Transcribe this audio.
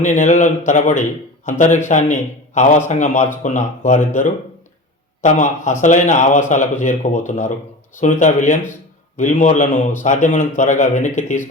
కొన్ని నెలల తరబడి అంతరిక్షాన్ని ఆవాసంగా మార్చుకున్న వారిద్దరూ తమ అసలైన ఆవాసాలకు చేరుకోబోతున్నారు. సునీత విలియమ్స్, విల్మోర్లను సాధ్యమైనంత త్వరగా వెనక్కి.